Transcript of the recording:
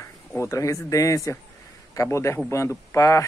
Outra residência, acabou derrubando parte.